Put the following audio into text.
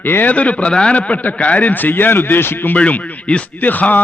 ഏതൊരു പ്രധാനപ്പെട്ട കാര്യം ചെയ്യാൻ ഉദ്ദേശിക്കുമ്പോഴും ഇസ്തിഖാറ.